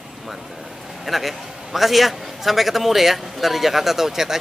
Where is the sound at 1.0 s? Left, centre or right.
Centre.